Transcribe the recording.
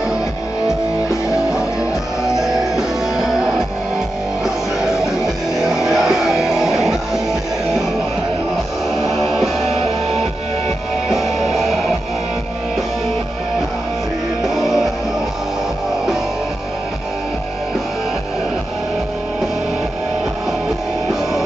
(no speech)